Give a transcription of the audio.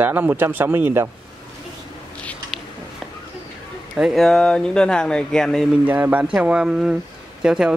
Giá là 160.000 đồng. Đấy, những đơn hàng này kèn này mình bán theo.